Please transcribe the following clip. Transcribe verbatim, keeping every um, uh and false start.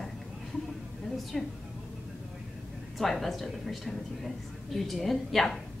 That is true. That's why I buzzed it the first time with you guys. You did? Yeah.